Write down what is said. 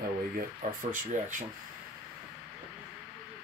That way you get our first reaction.